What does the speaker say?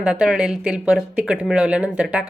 तळलेलं तेल परत तिखट मिळवल्यानंतर टाका.